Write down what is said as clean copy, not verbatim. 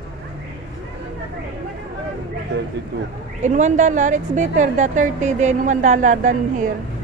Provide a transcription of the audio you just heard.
32. In $1, it's better the 30 than $1 than here.